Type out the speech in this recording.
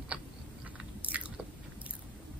(no speech)